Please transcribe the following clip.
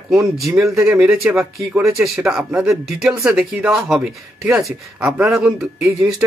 কোন জিমেল থেকে মেরেছে বা কি করেছে সেটা আপনাদের ডিটেলসে দেখিয়ে দেওয়া হবে, ঠিক আছে? আপনারা কিন্তু এই জিনিসটা।